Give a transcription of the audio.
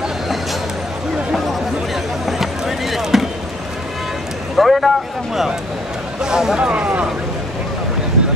Novena.